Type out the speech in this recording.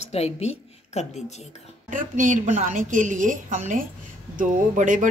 Subscribe भी कर दीजिएगा। मटर पनीर बनाने के लिए हमने दो बड़े बड़े।